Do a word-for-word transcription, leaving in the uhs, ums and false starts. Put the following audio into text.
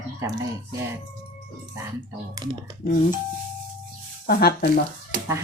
จำได้แค่สามโตขึ้นมา อืมพระหัตถ์เป็นบ่